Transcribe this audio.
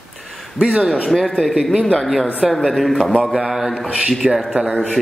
Bizonyos mértékig mindannyian szenvedünk a magány, a sikertelenség,